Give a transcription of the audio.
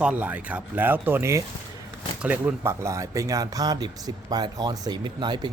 ซ่อนลายครับ แล้วตัวนี้ เขาเรียกรุ่นปักลาย เป็นงานผ้าดิบ 18 ออนซ์สี Midnight เป็น